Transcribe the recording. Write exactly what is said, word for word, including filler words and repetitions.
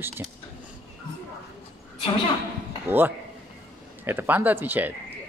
Слышите? О, это панда отвечает?